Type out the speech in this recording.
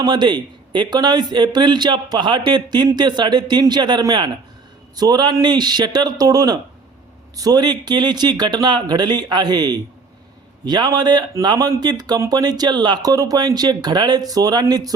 मध्ये 19 एप्रिलच्या पहाटे 3 ते 3:30च्या दरम्यान चोरांनी शटर तोडून चोरी केल्याची घटना घडली आहे. यामध्ये नामांकित कंपनीचे लाखो रुपयांचे घड्याळे चोरांनी.